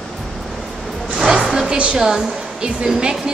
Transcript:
This location is in Mekni.